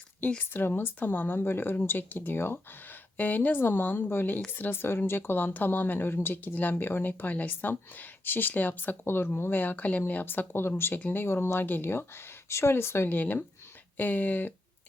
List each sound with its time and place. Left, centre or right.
0.2 s speech: left
13.1 s speech: left